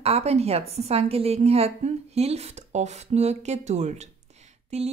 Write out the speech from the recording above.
Aber in Herzensangelegenheiten hilft oft nur Geduld. Die